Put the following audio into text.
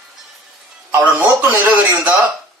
அவரோட நோக்கம் நிறைவேறி இருந்தா.